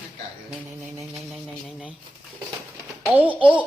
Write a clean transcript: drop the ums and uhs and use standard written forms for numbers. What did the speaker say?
ไหน ไหน โอ้ โอ้